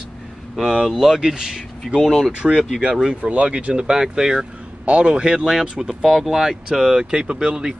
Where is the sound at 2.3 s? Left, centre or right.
Right.